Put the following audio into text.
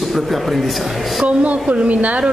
Sus propios aprendizajes. ¿Cómo culminaron?